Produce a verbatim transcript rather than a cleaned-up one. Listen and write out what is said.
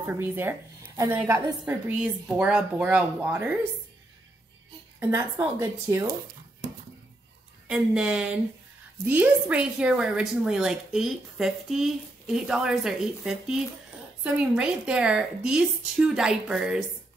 Febreze Air. And then I got this Febreze Bora Bora Waters. And that smelled good too. And then these right here were originally like eight fifty, eight dollars or eight fifty. So I mean, right there, these two diapers